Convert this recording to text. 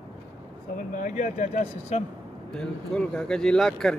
समझ में आ गया चाचा सिस्टम? बिल्कुल काका जी, लाख कर।